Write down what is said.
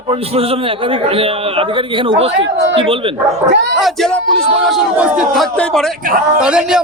Police প্রশাসনের একাধিক আধিকারিক এখানে উপস্থিত, কি বলবেন? হ্যাঁ, জেলা পুলিশ প্রশাসন উপস্থিত থাকতেই পারে, তাদের নিয়ে।